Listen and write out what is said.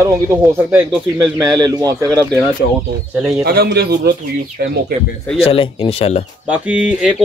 होंगी तो हो सकता है एक दो फीमेल्स मैं ले लूँ वहाँ से, अगर आप देना चाहो तो। चले ये अगर मुझे जरूरत हुई उस टाइम मौके पे, सही है। चले इंशाल्लाह। बाकी एक।